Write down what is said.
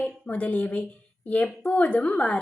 முதலியவை எப்போதும்.